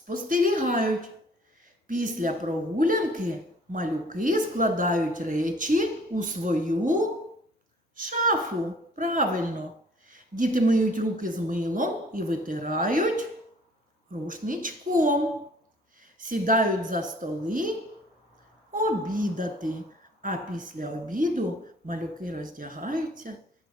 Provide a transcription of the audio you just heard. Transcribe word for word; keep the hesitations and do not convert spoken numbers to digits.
Спостерігають. Після прогулянки малюки складають речі у свою шафу. Правильно. Діти миють руки з милом і витирають рушничком. Сідають за столи обідати. А після обіду малюки роздягаються.